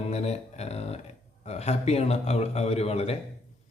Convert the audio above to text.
അങ്ങനെ ഹാപ്പിയാണ് അവർ വളരെ.